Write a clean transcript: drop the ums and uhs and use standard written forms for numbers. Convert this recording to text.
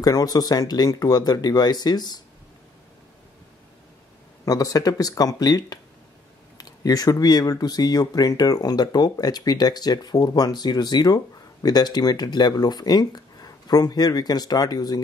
You can also send link to other devices. Now the setup is complete. You should be able to see your printer on the top, HP DeskJet 4100 with estimated level of ink. From here we can start using